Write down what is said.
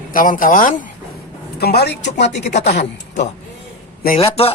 Kawan-kawan, kembali cuk mati kita tahan. Tuh. Nih lihat tuh.